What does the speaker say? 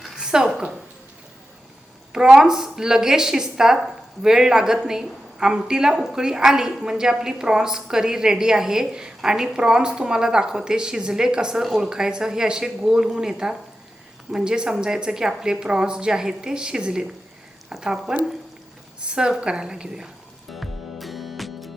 सर्व करू. प्रॉन्स लगेच शिजतात, वेळ लागत नाही. आमटीला उकळी आली म्हणजे आपली prawns curry ready आहे. आणि प्रॉन्स तुम्हाला दाखवते शिजले कसं ओळखायचं. हे असे गोल होऊन येतात, म्हणजे समजायचं की आपले प्रॉन्स जे आहेत ते शिजलेत. आता आपण सर्व करायला घेऊया.